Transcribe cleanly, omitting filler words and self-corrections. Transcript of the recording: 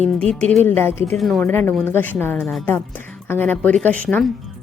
ഇത്തിരി വലുതാക്കിയിട്ട് ഇടുന്നതുകൊണ്ട് 2-3 കഷ്ണമാണ് കേട്ടോ. അങ്ങനെ അപ്പോൾ ഒരു കഷ്ണം.